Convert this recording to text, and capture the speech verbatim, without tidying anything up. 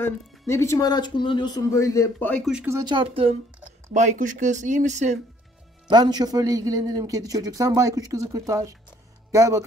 Ne biçim araç kullanıyorsun böyle? Baykuş kıza çarptın. Baykuş kız, iyi misin? Ben şoförle ilgilenirim kedi çocuk. Sen baykuş kızı kurtar. Gel bakalım.